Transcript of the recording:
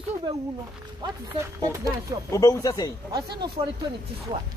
Sɛ wobɛwu no, wate sɛ 39 shop. Wobɛwu sɛ sɛn? Ɔse nofoɔ no tɔ ne ti so a.